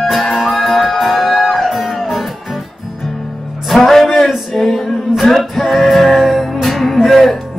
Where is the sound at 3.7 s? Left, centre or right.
Centre.